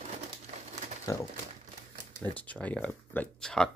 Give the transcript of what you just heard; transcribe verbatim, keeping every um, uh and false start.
So let's try uh, like chocolate.